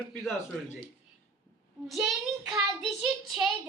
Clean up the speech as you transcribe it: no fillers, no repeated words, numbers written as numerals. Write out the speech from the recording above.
Bir daha söyleyecek. C'nin kardeşi Ç.